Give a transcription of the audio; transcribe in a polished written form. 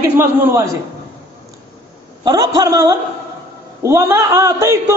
گژھِ مضموٗن واضح۔ رۄب فرماوان، وما آتیتم۔